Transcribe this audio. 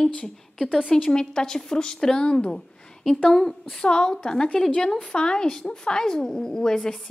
Que o teu sentimento está te frustrando. Então, solta. Naquele dia não faz o exercício.